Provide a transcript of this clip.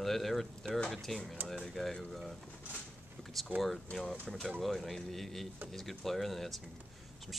They were a good team. You know, they had a guy who could score, you know, pretty much at will. You know, he's a good player, and then they had some.